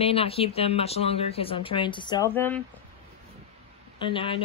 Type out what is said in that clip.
May not keep them much longer because I'm trying to sell them. And I